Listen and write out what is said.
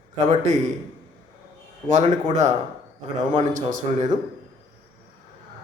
కాబట్టి వాళ్ళని కూడా అక్కడ అవమానించే అవసరం లేదు.